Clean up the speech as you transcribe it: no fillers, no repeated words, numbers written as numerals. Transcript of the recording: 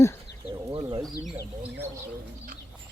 Vallahi bilmem. Onlar.